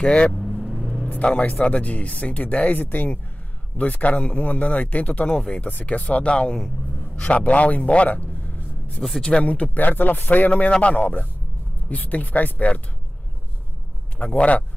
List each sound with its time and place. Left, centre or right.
0.0 s speech: left
0.3 s vehicle: centre
1.1 s speech: left
5.3 s speech: left
5.6 s speech: left
5.9 s speech: left
9.0 s speech: centre
9.4 s speech: left
9.8 s speech: left
10.8 s speech: left
14.1 s speech: left